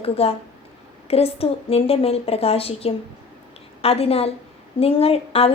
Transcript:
ക്രിസ്തു നിന്റെ മേൽ പ്രകാശിക്കും. അതിനാൽ നിങ്ങൾ.